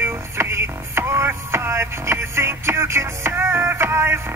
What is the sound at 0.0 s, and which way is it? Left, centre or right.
Radio, right.